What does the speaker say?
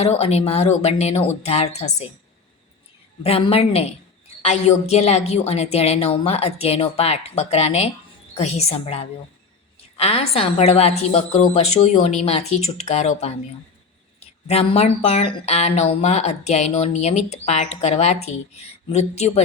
અને મારો બંનેનો ઉદ્ધાર થશે. બ્રાહ્મણને આ યોગ્ય લાગ્યું અને તેણે નવમા અધ્યાયનો પાઠ બકરાને કહી સંભળાવ્યો. આ સાંભળવાથી બકરો પશુ યોનિમાંથી છુટકારો પામ્યો. બ્રાહ્મણ પણ આ નવમા અધ્યાયનો નિયમિત પાઠ કરવાથી મૃત્યુ.